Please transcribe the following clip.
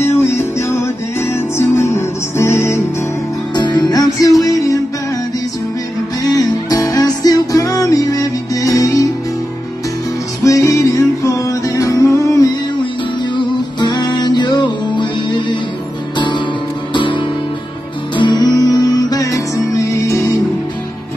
With your dad to another state, and I'm still waiting by this riverbed. I still come here every day, just waiting for that moment when you find your way back to me.